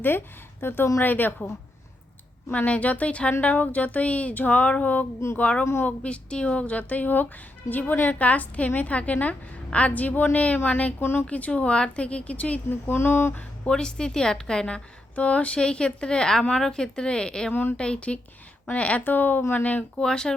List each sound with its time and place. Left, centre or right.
0.6 s speech: left
2.5 s a woman's voice: left
11.0 s speech: left
11.3 s a woman's voice: left
12.6 s speech: left
13.7 s a woman's voice: centre
15.1 s a woman's voice: left
17.5 s speech: left
17.7 s a woman's voice: centre
20.0 s a woman's voice: centre